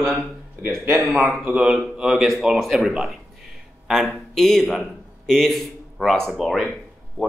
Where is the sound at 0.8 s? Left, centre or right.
Right.